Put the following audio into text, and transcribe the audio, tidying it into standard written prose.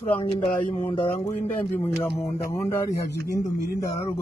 Turanga indarayi mu ndara ngo indembe imunyura mu nda, mu nda rihabye indumira indara.